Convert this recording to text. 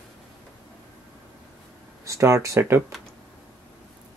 Start setup.